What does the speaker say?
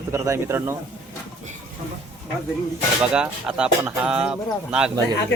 करत आहे मित्रांनो. तर बघा, आता आपण हा नाग.